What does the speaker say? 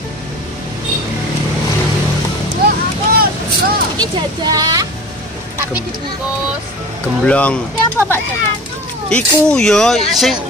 Iki jadah tapi dibungkus. Gemblong. Ini apa, Pak Joko? Iku yo sing.